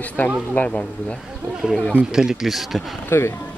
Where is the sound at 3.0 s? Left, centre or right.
Left.